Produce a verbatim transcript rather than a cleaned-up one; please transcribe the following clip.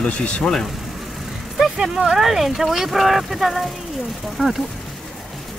Velocissimo, Leo. Stai fermo, rallenta, voglio provare a pedalare io un po'. Ah, tu.